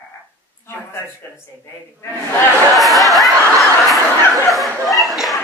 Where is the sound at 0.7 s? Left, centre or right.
Left.